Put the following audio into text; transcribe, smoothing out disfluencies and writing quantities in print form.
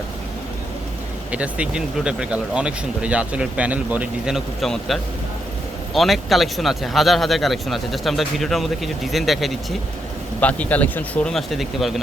এটা sea green blue টাইপের colour, অনেক সুন্দর। এই যে আঁচলের প্যানেল, বডির ডিজাইনও খুব চমৎকার। অনেক কালেকশন আছে, হাজার হাজার কালেকশন আছে। জাস্ট আমরা ভিডিওটার মধ্যে কিছু ডিজাইন দেখাই দিচ্ছি, বাকি কালেকশন শোরুমে আসলে দেখতে পারবেন।